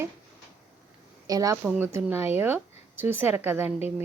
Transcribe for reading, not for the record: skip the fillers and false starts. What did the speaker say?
ఎలా పొంగుతున్నాయో చూసారు కదండి.